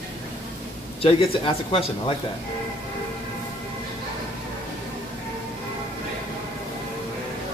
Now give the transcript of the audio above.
Jay gets to ask a question. I like that.